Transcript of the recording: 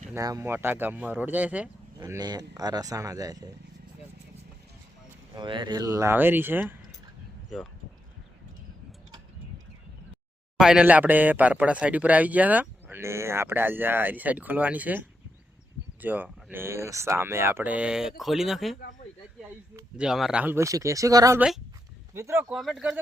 અને આ મોટા ગામમાં રોડ જાય છે અને આ રસાણા જાય છે. હવે રેલ આવેરી છે. જો, ફાઇનલી આપણે પારપડા સાઈડ ઉપર આવી ગયા હતા અને આપણે આજે આ સાઈડ ખોલવાની છે. જો, અને સામે આપણે ખોલી નાખે. જો, અમારા રાહુલભાઈ શું કહે? શું કહો રાહુલભાઈ? મિત્રો, કોમેન્ટ કરજો.